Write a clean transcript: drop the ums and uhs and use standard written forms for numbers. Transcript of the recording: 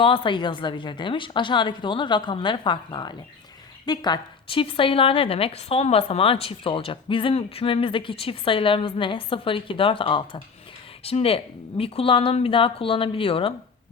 Doğal sayı yazılabilir demiş. Aşağıdaki de onun rakamları farklı hali. Dikkat! Çift sayılar ne demek? Son basamağı çift olacak. Bizim kümemizdeki çift sayılarımız ne? 0, 2, 4, 6. Şimdi bir kullandığımı bir daha kullanabiliyorum.